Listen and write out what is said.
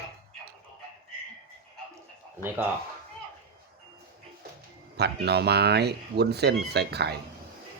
อันนี้ก็ ผัดหน่อไม้วุ้นเส้นใส่ไข่